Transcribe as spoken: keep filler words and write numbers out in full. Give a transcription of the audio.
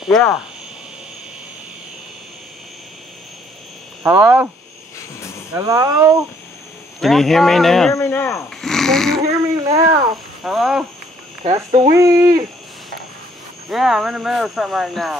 Yeah. Hello? Hello? Can you hear me now? Can you hear me now? Can you hear me now? Hello? That's the weed! Yeah, I'm in the middle of something right now.